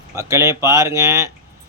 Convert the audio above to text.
மக்களே பாருங்கள்.